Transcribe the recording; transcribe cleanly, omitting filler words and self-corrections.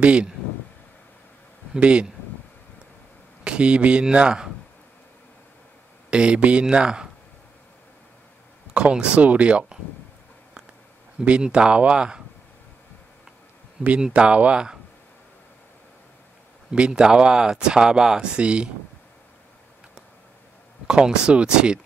面面起面仔，下面仔，046，面豆仔，面豆仔，面豆仔炒肉丝，047。